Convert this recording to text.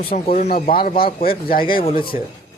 করে না, বারবার কয়েক জায়গায় বলেছে।